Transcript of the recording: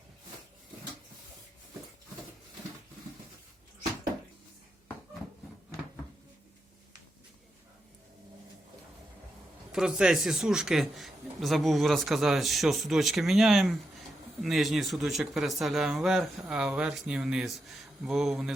В процесі сушки забув розказати, що судочки міняємо. Нижній судочок переставляємо вверх, а верхній вниз, бо внизу.